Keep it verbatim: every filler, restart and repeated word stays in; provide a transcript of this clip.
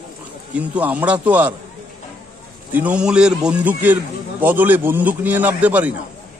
কিন্তু আমরা তো আর তৃণমূলের বন্দুকের বদলে বন্দুক নিয়ে নামতে পারি না।